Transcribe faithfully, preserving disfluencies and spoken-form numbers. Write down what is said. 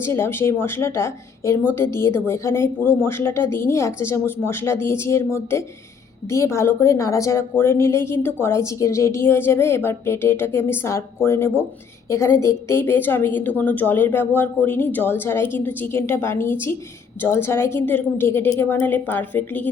ছিলাম সেই মশলাটা এর মধ্যে দিয়ে দেবো। এখানে আমি পুরো মশলাটা দিইনি, এক চা চামচ মশলা দিয়েছি এর মধ্যে। দিয়ে ভালো করে নাড়াচাড়া করে নিলেই কিন্তু কড়াই চিকেন রেডি হয়ে যাবে। এবার প্লেটে এটাকে আমি সার্ভ করে নেব। এখানে দেখতেই পেয়েছো আমি কিন্তু কোনো জলের ব্যবহার করিনি, জল ছাড়াই কিন্তু চিকেনটা বানিয়েছি। জল ছাড়াই কিন্তু এরকম ঢেকে ঢেকে বানালে পারফেক্টলি।